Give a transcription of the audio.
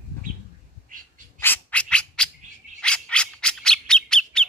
(no speech)